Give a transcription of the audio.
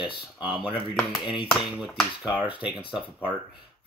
Whenever you're doing anything with these cars, taking stuff apart,